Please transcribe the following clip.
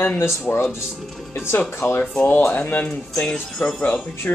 And this world just, it's so colorful, and then Thingy's profile picture.